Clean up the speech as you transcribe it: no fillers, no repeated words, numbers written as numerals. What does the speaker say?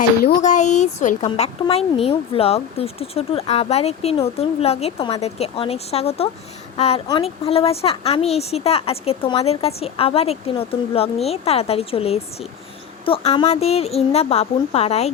Hello guys, welcome back to my new vlog. দুষ্টু ছোটুর আবার একটি নতুন ভ্লগে তোমাদেরকে অনেক স্বাগত আর অনেক ভালোবাসা। আমি ঈশিতা, আজকে তোমাদের কাছে আবার একটি নতুন ভ্লগ নিয়ে তাড়াতাড়ি চলে এসেছি। তো আমাদের ইন্দা বাপুন পাড়ায়।